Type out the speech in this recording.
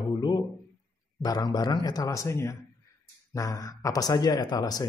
Dahulu barang-barang etalasenya. Nah, apa saja etalase?